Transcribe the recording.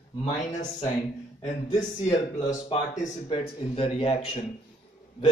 Minus sign, and this Cl plus participates in the reaction.